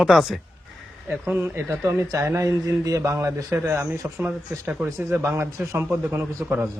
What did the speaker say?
আছে? এখন এটা তো আমি চায়না ইঞ্জিন দিয়ে বাংলাদেশের, আমি সবসময় চেষ্টা করেছি যে বাংলাদেশের সম্পদ দিয়ে কোনো কিছু করার জন্য।